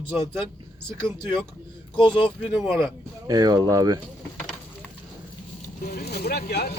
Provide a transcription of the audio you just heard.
Zaten sıkıntı yok. Kozov bir numara. Eyvallah abi. Bırak ya.